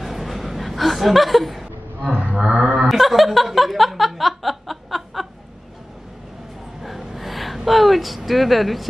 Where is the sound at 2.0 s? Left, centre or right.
Right.